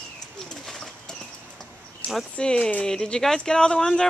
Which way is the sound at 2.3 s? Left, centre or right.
Centre.